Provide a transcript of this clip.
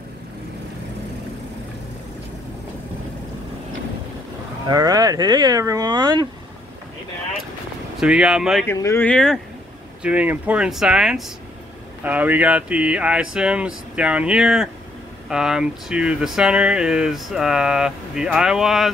All right, hey everyone. Hey Matt. So we got Mike and Lou here doing important science. We got the iCIMS down here. To the center is the iWAS.